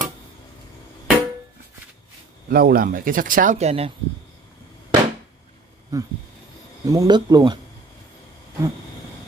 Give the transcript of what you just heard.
Lâu làm cái sắt sáo cho anh em. Muốn đứt luôn à.